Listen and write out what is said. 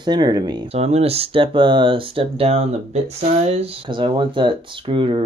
thinner to me. So I'm gonna step down the bit size because I want that screw to